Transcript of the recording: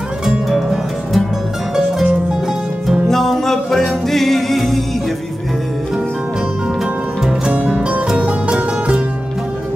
Não aprendi a viver.